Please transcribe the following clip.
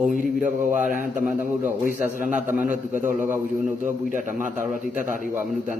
Itipi so bhagavā arahaṃ sammāsambuddho vijjācaraṇasampanno sugato lokavidū anuttaro purisadammasārathi satthā devamanussānaṃ